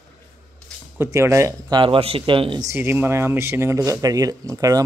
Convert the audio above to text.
കുത്തി അവിടെ കാർ വാഷൊക്കെ ശരിയും പറഞ്ഞാൽ ആ മെഷീനും കൊണ്ട് കഴുകാൻ.